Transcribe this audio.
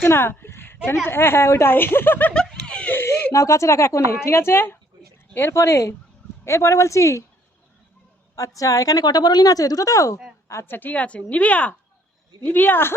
না, হ্যাঁ হ্যাঁ ওইটাই। নাও কাছে রাখো এখনই, ঠিক আছে? এরপরে বলছি। আচ্ছা, এখানে কটা বোরোলিন আছে? দুটো তো? আচ্ছা ঠিক আছে। Nivea, Nivea.